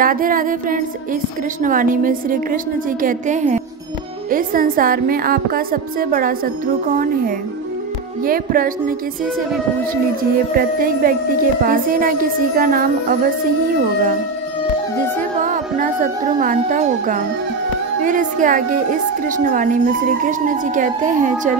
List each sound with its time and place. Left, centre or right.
0.0 s a woman's voice: right
10.5 s a woman's voice: right
15.4 s a woman's voice: right